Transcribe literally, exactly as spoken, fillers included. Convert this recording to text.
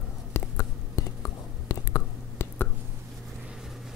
Tingle, tingle, tingle, tingle.